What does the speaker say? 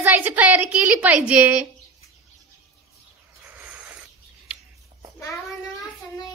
जायची तयारी केली पाहिजे.